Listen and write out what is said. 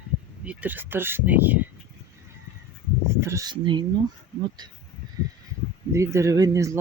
Вітер страшний. Страшний. Ну, от дві деревини.